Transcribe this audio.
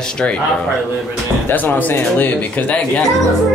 Straight, bro. Probably live it. That's what I'm saying, live, because that gap.